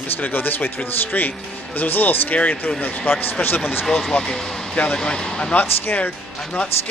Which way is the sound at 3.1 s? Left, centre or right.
Left.